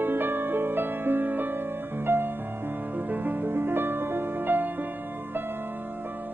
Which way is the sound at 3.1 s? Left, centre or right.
Right.